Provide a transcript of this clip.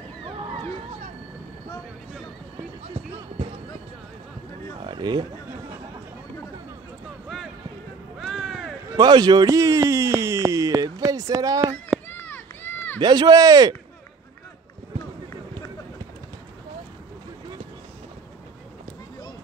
Allez. Oh, joli! Elle est belle celle-là. Bien joué!